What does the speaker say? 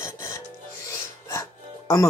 I'm